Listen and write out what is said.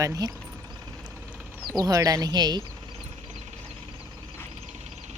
હે ઉહરડાની હે ઈ.